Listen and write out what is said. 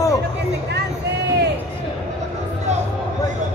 Que se canse.